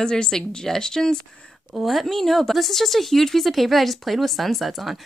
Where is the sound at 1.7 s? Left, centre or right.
Centre.